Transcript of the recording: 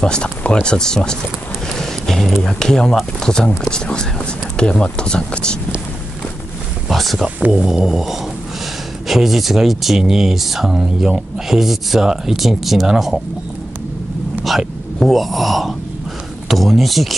ました。ご挨拶しまして、焼山登山口でございます。焼山登山口。バスが、おお、平日が1、2、3、4、平日は1日7本。はい。うわー、土日。